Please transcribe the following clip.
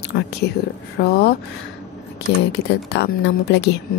Okey, huruf ra. Okey, kita letak nama apa lagi?